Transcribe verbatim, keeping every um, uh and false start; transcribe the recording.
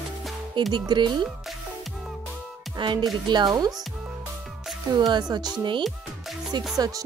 ఇది grill and ఇది gloves, skewers వచ్చినాయి, సిక్స్ వచ్చినాయి.